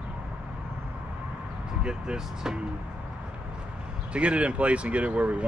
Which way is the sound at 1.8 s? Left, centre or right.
Centre.